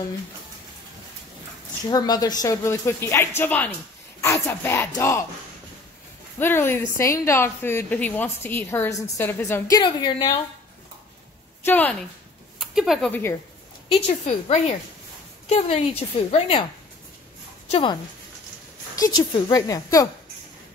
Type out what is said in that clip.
Her mother showed really quickly, hey, Giovanni, that's a bad dog. Literally the same dog food, but he wants to eat hers instead of his own. Get over here now. Giovanni, get back over here. Eat your food right here. Get over there and eat your food right now. Giovanni, get your food right now. Go.